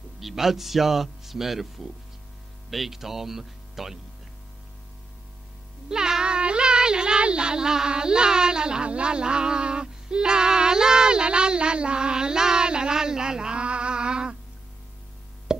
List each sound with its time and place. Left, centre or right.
0.2 s speech: centre
5.9 s speech: centre